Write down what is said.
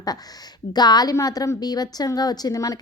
గాలి మాత్రం బీభత్సంగా వచ్చింది మనకి.